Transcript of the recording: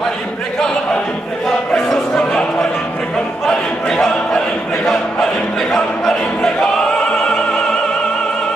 Presto scordato, all'imprecato, all'imprecato, all'imprecato, all'imprecato, all'imprecato.